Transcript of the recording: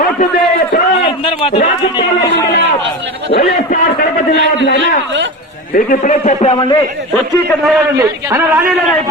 వాసుదేవపురం, రాజుపాలెం మండలం, వైఎస్ఆర్ కడప జిల్లా. మీకు ఇప్పుడే చెప్పామండి, వచ్చి ఇక్కడ నిలబడండి అన్న. రాని.